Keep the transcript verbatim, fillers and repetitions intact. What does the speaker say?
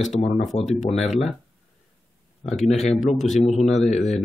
Tomar una foto y ponerla. Aquí un ejemplo, pusimos una de, de